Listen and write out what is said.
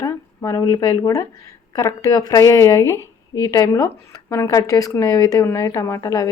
మన ఉల్లిపాయలు కూడా కరెక్ట్గా ఫ్రై అయ్యాయి. ఈ టైంలో మనం కట్ చేసుకున్న ఏవైతే ఉన్నాయో టమాటాలు అవి.